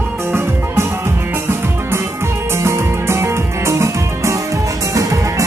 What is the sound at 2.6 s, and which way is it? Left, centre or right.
Music, right.